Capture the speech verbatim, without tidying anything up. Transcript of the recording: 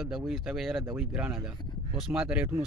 دوی ته یاره دوی ګرانه ده، اوس ما ته ریټونو.